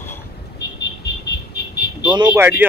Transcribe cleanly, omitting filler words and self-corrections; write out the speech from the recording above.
दोनों गाड़ियाँ।